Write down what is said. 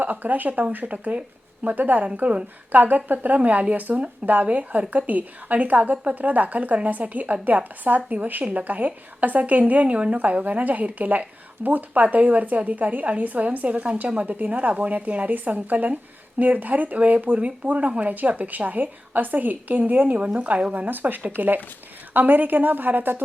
11% मतदारांकडून कागदपत्र मिळाली असून दावे, हरकती आणि कागदपत्र दाखल करण्यासाठी अद्याप 7 दिवस शिल्लक आहे, असं केंद्रीय निवडणूक आयोगानं जाहीर केलं आहे. बूथ पातळीवरचे अधिकारी आणि स्वयंसेवकांच्या मदतीनं राबवण्यात येणारी संकलन निर्धारित वेळेपूर्वी पूर्ण होण्याची अपेक्षा आहे, असंही केंद्रीय निवडणूक आयोगानं स्पष्ट केलंय. अमेरिकेनं भारतातून.